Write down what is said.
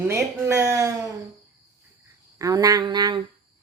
นิดนึง เอานั่งนั่ง